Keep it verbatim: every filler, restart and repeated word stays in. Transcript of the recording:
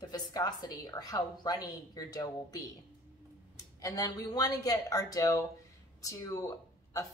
the viscosity or how runny your dough will be. And then we wanna get our dough to a